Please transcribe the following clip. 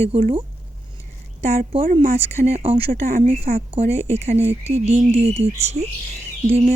এগুলো। তারপর মাঝখানের অংশটা আমি ফাঁক করে এখানে একটি ডিম দিয়ে দিচ্ছি। ডিমের।